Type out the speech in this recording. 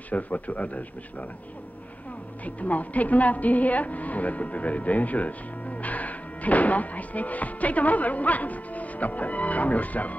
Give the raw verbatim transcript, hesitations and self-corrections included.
Yourself or to others, Miss Lawrence. Take them off. Take them off, do you hear? Well, that would be very dangerous. Take them off, I say. Take them off at once. Stop that. Calm yourself.